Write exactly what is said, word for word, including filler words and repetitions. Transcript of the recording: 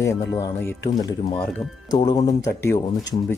എന്നുള്ളതാണ് ഏറ്റവും നല്ലൊരു മാർഗം. തോളുകൊണ്ടൊന്ന് തട്ടിയോ ഒന്ന് ചുംബിച്ചോ.